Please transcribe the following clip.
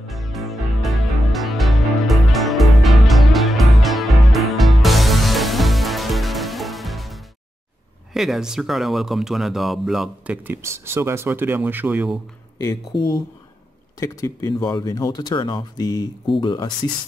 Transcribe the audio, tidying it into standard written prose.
Hey guys, it's Ricardo and welcome to another blog tech tips. So guys, for today I'm going to show you a cool tech tip involving how to turn off the Google Assistant.